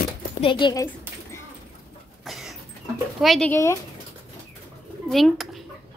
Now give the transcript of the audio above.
देखिए गाइस, तो भाई देखिए ये जिंक।